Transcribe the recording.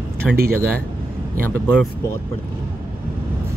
ठंडी जगह है, यहाँ पे बर्फ़ बहुत पड़ती है।